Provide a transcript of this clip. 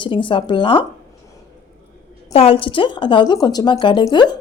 நீங்கள் சாப்பிட்லாம். தாளிச்சிட்டு, அதாவது கொஞ்சமாக கடுகு,